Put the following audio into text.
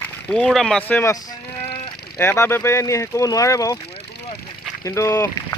পূৰা মাছে মাছ। এটা বেপাৰীয়ে নি শেষ কৰিব নোৱাৰে বাৰু, কিন্তু।